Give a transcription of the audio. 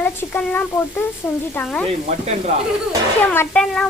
சிக்கன்லாம் போட்டு செஞ்சிட்டாங்க. மட்டன்லாம்.